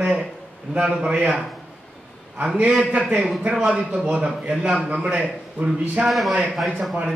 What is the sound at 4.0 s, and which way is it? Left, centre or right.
Speech, centre.